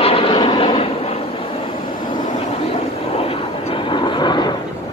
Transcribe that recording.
(no speech)